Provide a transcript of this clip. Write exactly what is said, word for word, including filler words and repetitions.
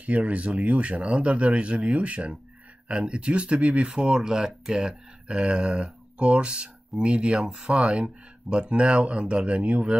Here resolution, under the resolution, and it used to be before like uh, uh, coarse, medium, fine, but now under the new version.